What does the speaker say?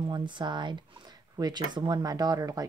One side, which is the one my daughter likes.